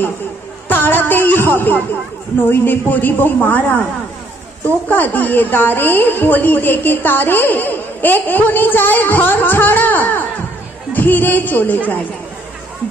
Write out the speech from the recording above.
তাড়াতেই হবে, নইলে পড়িব মারা। টোকা দিয়ে দাঁড়ে বলি ডেকে তারে, এক্ষুনি যায় ঘর ছাড়া। ধীরে চলে যায়।